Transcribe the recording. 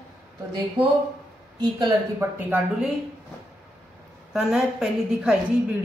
तो देखो, ई कलर की पट्टी काढूली, तने पहली दिखाई जी।